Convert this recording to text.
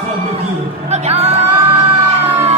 Called With You. Oh, yeah.